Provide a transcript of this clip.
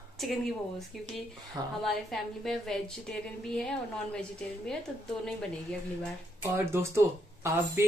Chicken की मोमोज, क्योंकि हाँ। हमारे फैमिली में वेजिटेरियन भी है और नॉन वेजिटेरियन भी है, तो दोनों ही बनेगी अगली बार। और दोस्तों आप भी।